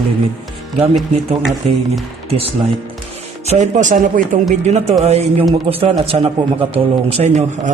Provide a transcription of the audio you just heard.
Limit gamit nitong ating test light. So ayun po, sana po itong video na to ay inyong magustuhan at sana po makatulong sa inyo.